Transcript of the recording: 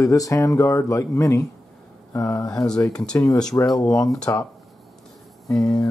This handguard, like many, has a continuous rail along the top, and